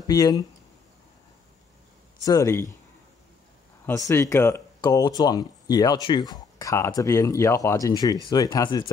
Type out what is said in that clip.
边这里是一个钩状，也要去卡这边，也要滑进去，所以它是。